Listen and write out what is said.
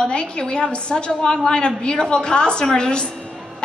Thank you. We have such a long line of beautiful costumers.